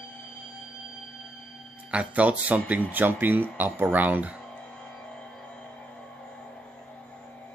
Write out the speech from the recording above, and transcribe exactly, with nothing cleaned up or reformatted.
I felt something jumping up around.